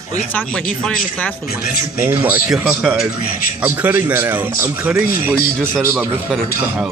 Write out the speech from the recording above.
What are you talking about? He farted in the classroom once. Oh my god. I'm cutting that out. I'm cutting what you just said about Miss Benefit out.